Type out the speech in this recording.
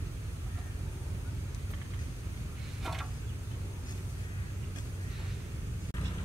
(no speech)